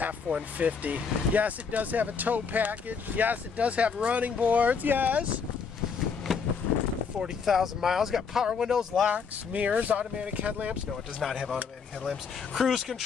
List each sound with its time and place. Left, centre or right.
0.0 s speech: right
6.3 s a sound: centre
7.4 s speech: centre
9.1 s speech: right
11.1 s speech: centre